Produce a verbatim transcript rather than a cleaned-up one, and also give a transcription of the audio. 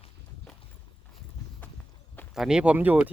ตอนนี้ผมอยู่